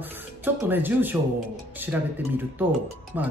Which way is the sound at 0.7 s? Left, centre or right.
Centre.